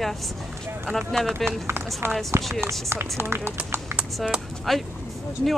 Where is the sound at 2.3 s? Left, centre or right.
Right.